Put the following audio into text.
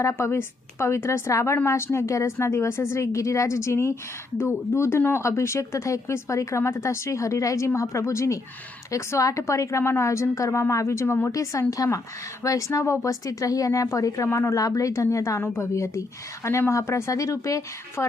પવિત્ર શ્રાવણ માસની અગિયારસના દિવસે શ્રી ગિરિરાજજીની દૂધનો અભિષેક તથા 21 પરિક્રમા તથા શ્રી હરિરાયજી મહાપ્રભુજીની 108 પરિક્રમાનું આયોજન કરવામાં આવ્યું, જેમાં મોટી સંખ્યામાં વૈષ્ણવો ઉપસ્થિત રહી અને આ પરિક્રમાનો લાભ લઈ ધન્યતા અનુભવી હતી અને મહાપ્રસાદી રૂપે.